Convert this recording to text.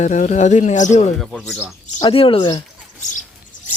அவர் அது என்ன? அது எவ்வளோ? 4 ஃபீட் தான். அது எவ்வளவு?